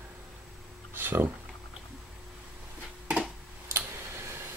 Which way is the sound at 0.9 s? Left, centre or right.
Right.